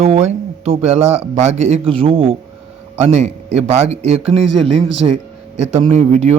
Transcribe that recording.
હોય તો પહેલાં ભાગ 1 જુઓ અને એ ભાગ 1ની જે લિંક છે એ તમને વિડીયો.